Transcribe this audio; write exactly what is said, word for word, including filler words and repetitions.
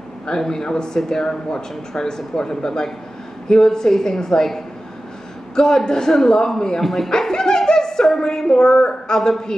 I mean, I would sit there and watch and try to support him, but like, he would say things like, God doesn't love me. I'm like, I feel like there's so many more other people.